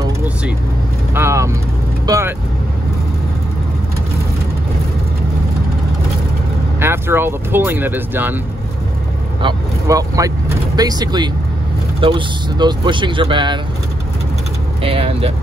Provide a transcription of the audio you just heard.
We'll see. But after all the pulling that is done, well, basically those bushings are bad, and